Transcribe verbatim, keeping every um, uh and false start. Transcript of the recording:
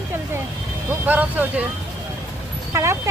চলছে? খুব খারাপ চলছে। খারাপ।